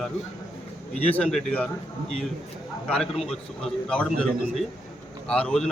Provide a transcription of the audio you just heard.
గారు, విజయసేన రెడ్డి గారు ఈ కార్యక్రమం రావడం జరుగుతుంది. ఆ రోజున.